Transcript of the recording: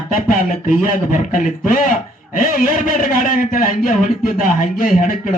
ಅಟಪ ಅಲ್ಲ ಕೈಯಾಗ ಬರ್ಕಲಿತ್ತು. ಏ ಏರ್ಬೇಡ್ರಿ ಗಾಡ್ಯಾಗ ಅಂತೇಳಿ ಹಂಗೆ ಹೊಡಿತಿದ್ದ, ಹಂಗೆ ಹೆಡಕಿಡ.